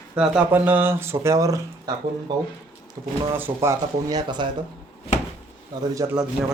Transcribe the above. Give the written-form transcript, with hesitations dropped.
तर आता आपण सोफ्यावर टाकून पाहू. तो पूर्ण सोफा आता पाहून घ्या कसा आहे. तर आता त्याच्यातला दुनियाभर.